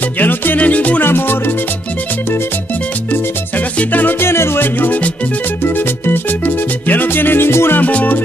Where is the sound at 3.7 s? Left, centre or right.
Left.